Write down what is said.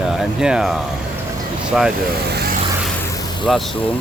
I'm here beside the Lat Sung.